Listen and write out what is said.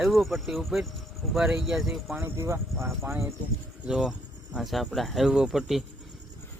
Highway પટ્ટી ઉપર ઊભા રહી ગયા છે પાણી પીવા. આ પાણી હતું. જો, આ છે આપણા હાઈવે પટ્ટી.